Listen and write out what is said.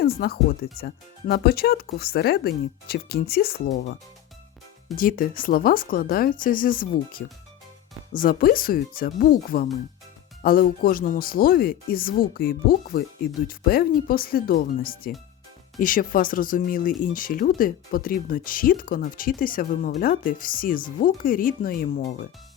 Він знаходиться? На початку, всередині чи в кінці слова. Діти, слова складаються зі звуків, записуються буквами. Але у кожному слові і звуки, і букви йдуть в певній послідовності. І щоб вас розуміли інші люди, потрібно чітко навчитися вимовляти всі звуки рідної мови.